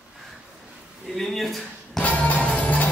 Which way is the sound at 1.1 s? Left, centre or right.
Centre.